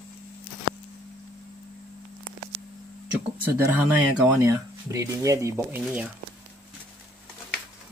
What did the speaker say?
Cukup sederhana ya kawan ya, breedingnya di box ini ya.